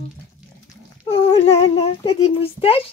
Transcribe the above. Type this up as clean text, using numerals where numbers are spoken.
Oh là là, t'as des moustaches?